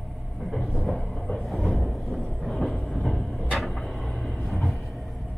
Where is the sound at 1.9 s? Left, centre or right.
Centre.